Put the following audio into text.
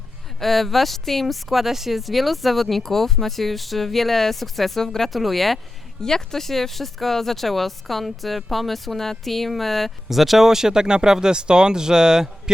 Wasz team składa się z wielu zawodników, macie już wiele sukcesów, gratuluję. Jak to się wszystko zaczęło? Skąd pomysł na team? Zaczęło się tak naprawdę stąd, że